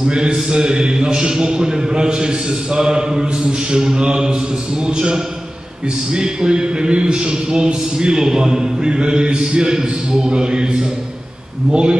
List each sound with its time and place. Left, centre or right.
0.0 s speech: right